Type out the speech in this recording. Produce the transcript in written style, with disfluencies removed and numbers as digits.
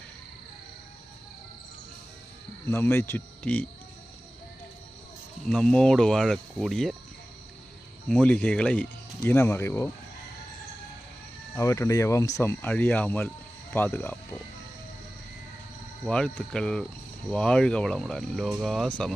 நம்மை சுற்றி நம்மோடு வாழக்கூடிய மூலிகைகளை இனமறிவோம். அவற்றுடைய வம்சம் அழியாமல் பாதுகாப்போம். வாழ்த்துக்கள். வாழ்க வளமுடன். லோகா சம.